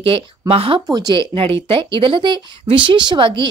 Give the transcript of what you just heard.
ಮಹಾಪೂಜೆ ನಡೆಯುತ್ತೆ. ಇದಲ್ಲದೆ ವಿಶೇಷವಾಗಿ.